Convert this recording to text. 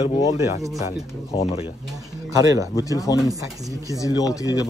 Bo'lib oldik официально Honorga. Qaranglar, bu telefonimiz 8 ga 256 GB.